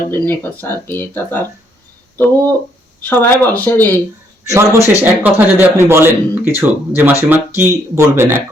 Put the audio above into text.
জন্য করছে আর কি এটা স্যার। তবু সবাই বলছে রে। সর্বশেষ এক কথা যদি আপনি বলেন কিছু, যে মাসিমা কি বলবেন এক।